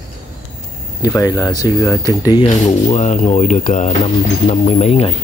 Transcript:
Như vậy là sư Chân Trí ngủ ngồi được 50 mấy ngày.